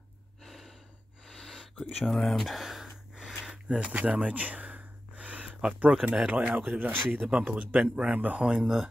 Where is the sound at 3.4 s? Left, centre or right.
Centre.